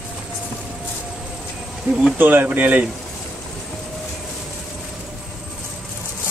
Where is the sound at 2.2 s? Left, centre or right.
Right.